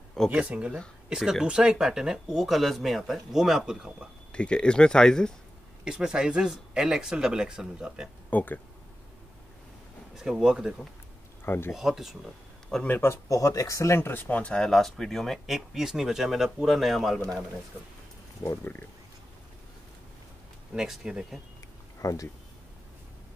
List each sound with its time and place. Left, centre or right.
0.3 s speech: centre
4.3 s speech: centre
5.9 s speech: centre
8.3 s speech: left
10.1 s speech: centre
11.4 s speech: left
11.7 s speech: centre
12.8 s speech: left
13.1 s speech: left; by 17.2 s centre
18.6 s speech: left
20.7 s speech: centre
22.0 s speech: left